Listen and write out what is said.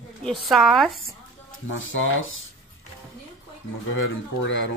Your sauce. My sauce. I'm going to go ahead and pour that